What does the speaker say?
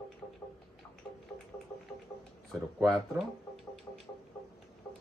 04.